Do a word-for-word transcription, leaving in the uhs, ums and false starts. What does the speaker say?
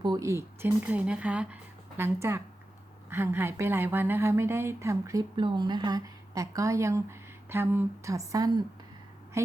ปูอีกเช่นเคยนะคะ หลังจาก ห่างหายไปหลายวันนะคะ ไม่ได้ทำคลิปลงนะคะ แต่ก็ยังทำช็อตสั้น ให้